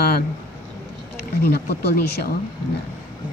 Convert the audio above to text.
Ani naputol ni siya oh. Na.